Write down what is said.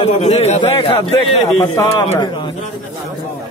देखा देखा, बताओ।